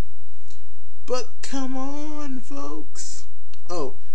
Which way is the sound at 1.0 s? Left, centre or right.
Centre.